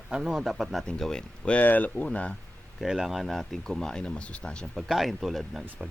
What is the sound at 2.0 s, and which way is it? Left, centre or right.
Speech, centre.